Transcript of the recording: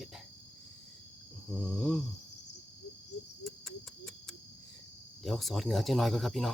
เดี๋ยวสอดเหงือกจังหน่อยก่อนครับพี่น้อง